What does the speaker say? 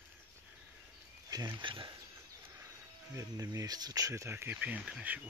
Piękne. W jednym miejscu trzy takie piękne się.